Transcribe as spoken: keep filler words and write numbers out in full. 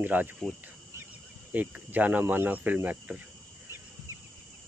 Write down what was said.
राजपूत, एक जाना माना फिल्म एक्टर।